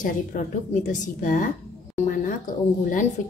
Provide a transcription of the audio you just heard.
Dari produk Mitochiba, yang mana keunggulan